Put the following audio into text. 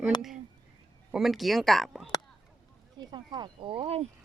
ว่ามันกี่กังกาบบ่ ขี้ข้างคากโอ้ย